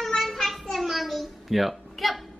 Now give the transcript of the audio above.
One text, Mommy. Yep. Yep.